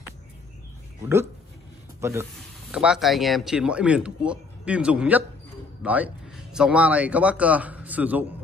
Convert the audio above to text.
Của Đức và được các bác các anh em trên mọi miền Tổ quốc tin dùng nhất. Đấy, dòng loa này các bác sử dụng.